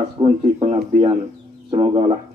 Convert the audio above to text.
Kunci pengabdian. Semogalah.